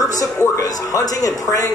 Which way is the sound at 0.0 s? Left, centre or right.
Left.